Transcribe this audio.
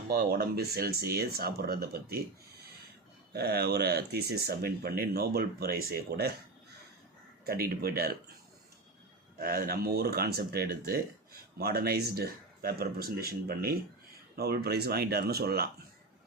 நம்ம உடம்பு செல்ஸையே சாப்பிட்றத பற்றி ஒரு தீசிஸ் சப்மிட் பண்ணி நோபல் ப்ரைஸை கூட தட்டிட்டு போயிட்டார். அதாவது நம்ம ஊர் கான்செப்டை எடுத்து modernised paper presentation பண்ணி நோபல் ப்ரைஸ் வாங்கிட்டாருன்னு சொல்லலாம்.